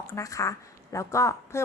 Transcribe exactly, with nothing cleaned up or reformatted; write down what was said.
นะคะ แล้วก็เพิ่ม